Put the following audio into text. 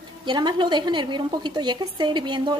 Ya nada más lo dejan hervir un poquito, ya que esté hirviendo.